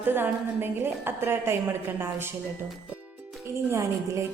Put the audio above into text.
വറുത്തതാണെന്നുണ്ടെങ്കിൽ അത്ര ടൈം എടുക്കേണ്ട ആവശ്യമില്ല കേട്ടോ. ഇനി ഞാൻ ഇതിലേക്ക്